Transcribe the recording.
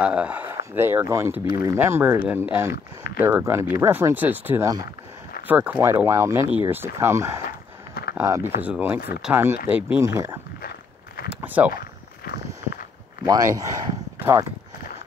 They are going to be remembered, and there are going to be references to them for quite a while, many years to come, because of the length of time that they've been here. So, why talk